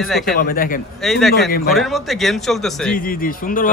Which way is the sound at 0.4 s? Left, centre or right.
Left.